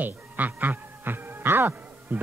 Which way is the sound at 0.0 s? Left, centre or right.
Right.